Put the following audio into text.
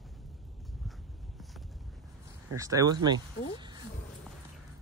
Here, stay with me. Ooh.